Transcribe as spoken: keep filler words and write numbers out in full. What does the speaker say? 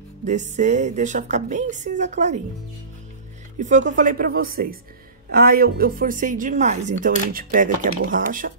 Descer e deixar ficar bem cinza clarinho. E foi o que eu falei pra vocês. Ah, eu, eu forcei demais. Então, a gente pega aqui a borracha.